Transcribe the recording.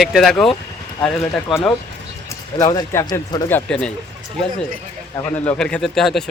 দেখতে থাকো। আর হলো এটা কনক, হলো আমাদের ক্যাপ্টেন, ছোটো ক্যাপ্টেন এই, ঠিক আছে। এখন লোকের ক্ষেত্রে হয়তো।